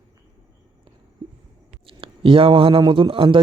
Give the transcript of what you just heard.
या वाहनामधून अंदाजे.